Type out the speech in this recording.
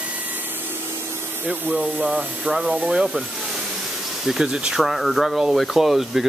It will drive it all the way open because it's trying, or drive it all the way closed because